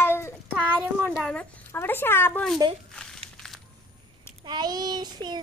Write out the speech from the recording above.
കാര്യം കൊണ്ടാണ്. അവിടെ ശാപമുണ്ട്.